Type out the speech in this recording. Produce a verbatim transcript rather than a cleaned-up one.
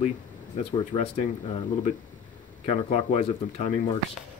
That's where it's resting, uh, a little bit counterclockwise of the timing marks.